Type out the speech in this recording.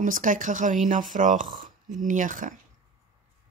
Kom ons kyk gou-gou hier na vraag 9.